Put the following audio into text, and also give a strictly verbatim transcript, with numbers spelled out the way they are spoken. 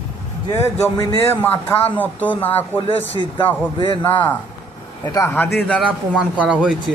যে জমিনে মাথা নত না করলে সিজদা হবে না, এটা হাদিস দ্বারা প্রমাণ করা হয়েছে।